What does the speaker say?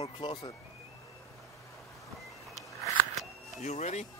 More closer. You ready?